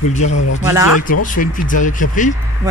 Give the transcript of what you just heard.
Peut le dire alors, Voilà. Directement, soit une pizzeria crêperie.